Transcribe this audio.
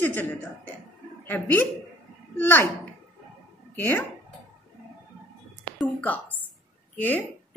चले जाते हैं, heavy light. Okay, two cars. Okay.